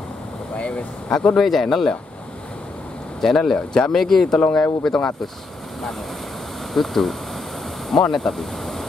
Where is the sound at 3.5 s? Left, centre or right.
Left.